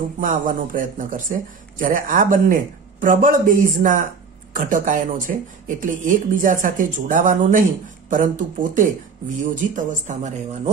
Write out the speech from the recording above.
રૂપમાં આવવાનો પ્રયત્ન કરશે. જ્યારે આ બંને પ્રબળ બેઝના ઘટક આયનો છે, એટલે એકબીજા સાથે જોડાવાનો નહીં, પરંતુ પોતે વિયોજિત અવસ્થામાં રહેવાનો.